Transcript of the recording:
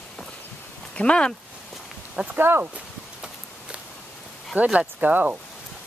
Come on. Let's go. Good, let's go.